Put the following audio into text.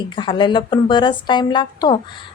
घालायला पण बराच टाईम लागतो.